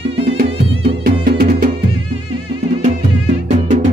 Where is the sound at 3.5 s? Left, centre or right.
Right.